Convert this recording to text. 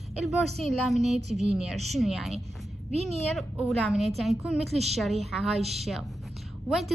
ال porcelain laminate veneer شنو يعني؟ veneer و laminate يعني يكون مثل الشريحة هاي ال shell. وين؟